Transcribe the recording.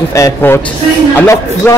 Airport. I'm not